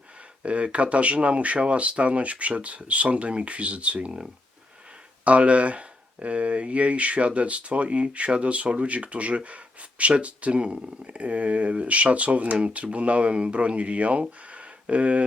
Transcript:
Katarzyna musiała stanąć przed sądem inkwizycyjnym. Ale jej świadectwo i świadectwo ludzi, którzy przed tym szacownym trybunałem bronili ją,